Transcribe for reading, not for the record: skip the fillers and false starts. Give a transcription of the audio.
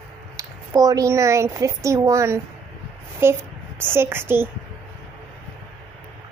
49, 51, 50, 60.